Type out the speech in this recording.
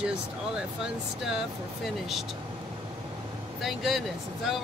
Just all that fun stuff. We're finished. Thank goodness it's over.